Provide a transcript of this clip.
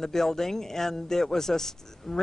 The building, and it was a